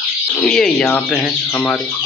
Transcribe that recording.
ये यहाँ पे हैं हमारे।